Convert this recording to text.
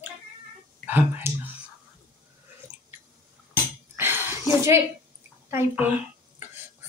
यो चाहिँ टाइपो।